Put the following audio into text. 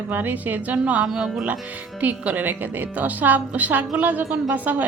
পারি, সেই জন্য আমি ওগুলা ঠিক করে রেখে দিই। তো শাকগুলা যখন বাছা হয়ে